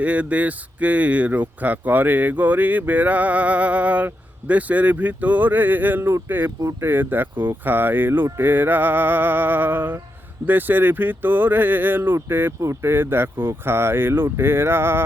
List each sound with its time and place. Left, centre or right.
0.0 s speech: centre